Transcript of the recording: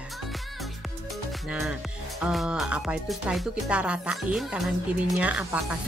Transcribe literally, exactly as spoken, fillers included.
Nah, eh, apa itu setelah itu kita ratain kanan kirinya apakah.